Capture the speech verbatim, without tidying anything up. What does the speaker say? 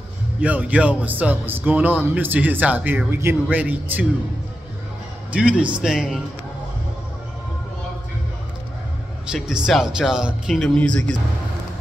Yo, yo, what's up? What's going on? Mister His Hop here. We're getting ready to do this thing. Check this out, y'all. Kingdom Music is.